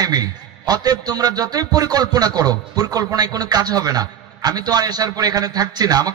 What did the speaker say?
অতএব তোমরা যতই পরিকল্পনা করো, পরিকল্পনায় কোনো কাজ হবে না। আমি তো আর এসার পর এখানে থাকছি না, আমাকে।